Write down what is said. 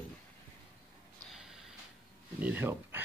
I need help.